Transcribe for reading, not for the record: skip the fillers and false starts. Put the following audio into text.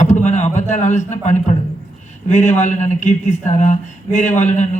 అప్పుడు మనం అబద్ధాలు ఆలోచన పని పడదు. వేరే వాళ్ళు నన్ను కీర్తిస్తారా, వేరే వాళ్ళు నన్ను.